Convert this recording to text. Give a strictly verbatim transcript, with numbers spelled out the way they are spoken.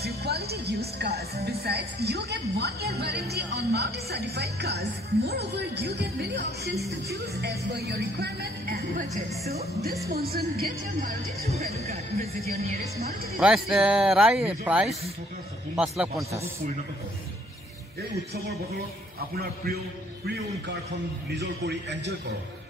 You quality used cars. Besides, you get one year warranty on Maruti certified cars. Moreover, you get many options to choose as per your requirement and budget. So, this monsoon, get your Maruti True Value card. Visit your nearest Maruti dealer Price today. Rai price পাঁচ লাখ পঞ্চাশ। পৰিণত কৰক। এই উৎসৱৰ বতৰত আপোনাৰ প্ৰিয় pre owned কাৰখন নিজৰ কৰি এনজয় কৰক।